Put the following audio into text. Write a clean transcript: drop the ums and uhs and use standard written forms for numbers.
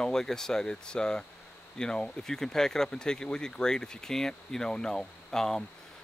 Like I said, it's, you know, if you can pack it up and take it with you, great. If you can't, you know, no.